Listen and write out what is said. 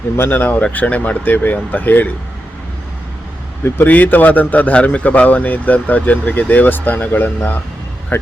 ನಿಮ್ಮನ್ನು ನಾವು ರಕ್ಷಣೆ ಮಾಡ್ತೇವೆ ಅಂತ ಹೇಳಿ ವಿಪರೀತವಾದಂಥ ಧಾರ್ಮಿಕ ಭಾವನೆ ಇದ್ದಂಥ ಜನರಿಗೆ ದೇವಸ್ಥಾನಗಳನ್ನು.